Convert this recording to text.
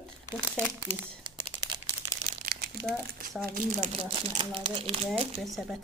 48. Bu da sabunu da burasına əlavə edək və səbətə.